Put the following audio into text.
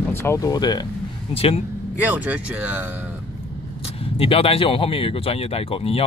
哦，超多的，你钱，因为我觉得，你不要担心，我们后面有一个专业代购，你要。